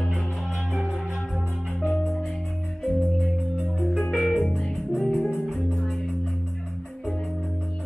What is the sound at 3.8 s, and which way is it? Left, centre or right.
Music, centre.